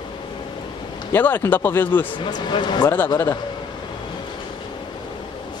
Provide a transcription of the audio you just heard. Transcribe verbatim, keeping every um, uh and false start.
E agora que não dá pra ver as duas? Agora dá, agora dá.